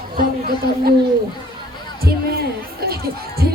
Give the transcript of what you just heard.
ความกตัญญู ที่แม่เอ้ยที่